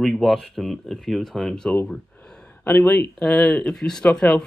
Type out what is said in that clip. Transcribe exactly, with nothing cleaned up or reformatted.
Rewatched them a few times over. Anyway, uh, if you stuck out.